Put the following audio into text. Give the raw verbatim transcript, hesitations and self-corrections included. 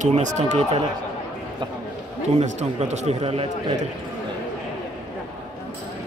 Tunnet ton kiipeilijän? Tunnet ton kuka tuossa vihreällä reitillä?